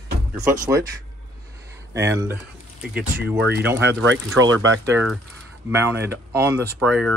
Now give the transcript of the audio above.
Your Footswitch, and it gets you where you don't have the rate controller back there mounted on the sprayer.